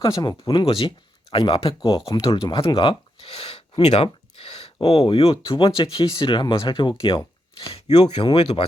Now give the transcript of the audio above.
끝까지 한번 보는 거지. 아니면 앞에 거 검토를 좀 하든가 봅니다. 요 두 번째 케이스를 한번 살펴볼게요. 요 경우에도.